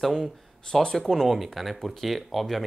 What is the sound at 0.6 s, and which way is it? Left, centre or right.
Speech, centre.